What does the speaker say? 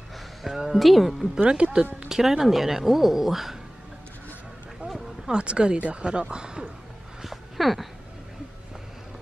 ディーン、ブランケット嫌いなんだよね。おお。暑がりだから。うん。